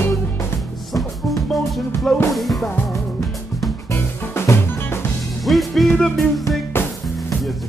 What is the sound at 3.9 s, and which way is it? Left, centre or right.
Music, left.